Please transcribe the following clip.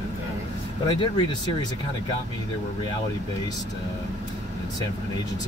But I did read a series that kind of got me. They were reality-based in an agency.